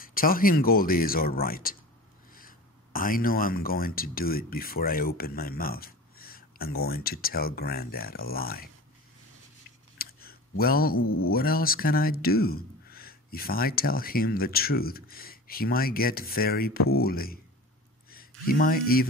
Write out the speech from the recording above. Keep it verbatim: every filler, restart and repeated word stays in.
Tell him Goldie is all right. I know I'm going to do it before I open my mouth. I'm going to tell Grandad a lie. Well, what else can I do? If I tell him the truth, he might get very poorly. He might even.